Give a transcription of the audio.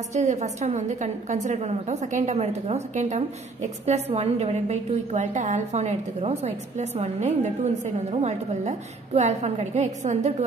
First term வந்து consider பண்ண மாட்டோம். செகண்ட் டேர்ம் எடுத்துக்கிறோம். Second term x plus 1 divided by 2 equal to ஆல்ஃபான்னு எடுத்துக்கிறோம். So X plus 1, இந்த டூ இந்த சைடு வந்துடும், மல்டிபிளில் டூ ஆல்ஃபான்னு கிடைக்கும். எக்ஸ் வந்து டூ.